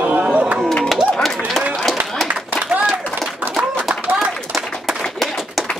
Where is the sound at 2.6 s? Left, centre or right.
Right.